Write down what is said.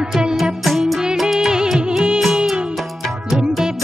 ചെല്ലപ്പൈങ്കിളി. എന്റെ.